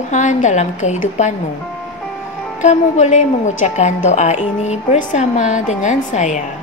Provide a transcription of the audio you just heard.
Tuhan dalam kehidupanmu. Kamu boleh mengucapkan doa ini bersama dengan saya.